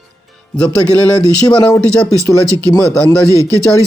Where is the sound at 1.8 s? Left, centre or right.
Centre.